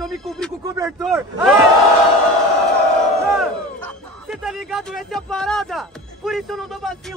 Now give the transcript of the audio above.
Eu me cobri com o cobertor. Cê tá ligado? Essa é a parada. Por isso eu não dou vacilo.